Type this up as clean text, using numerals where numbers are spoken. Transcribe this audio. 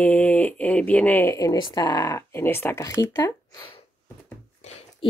Viene en esta cajita.